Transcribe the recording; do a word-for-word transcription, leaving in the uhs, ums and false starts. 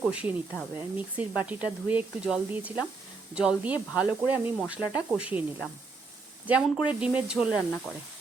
কষিয়ে নিতে হবে। মিক্সির বাটিটা ধুয়ে একটু জল দিয়েছিলাম, জল দিয়ে ভালো করে আমি মশলাটা কষিয়ে নিলাম, যেমন করে ডিমের ঝোল রান্না করে।